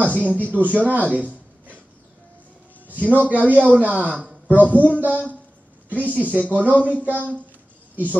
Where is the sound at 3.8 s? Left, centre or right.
Right.